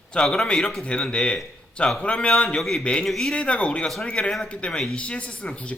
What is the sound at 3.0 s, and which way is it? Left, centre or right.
Speech, centre.